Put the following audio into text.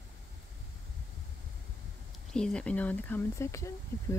Please let me know in the comment section if you